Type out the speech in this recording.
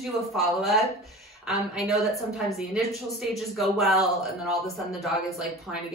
Do a follow-up. I know that sometimes the initial stages go well, and then all of a sudden the dog is like pawing.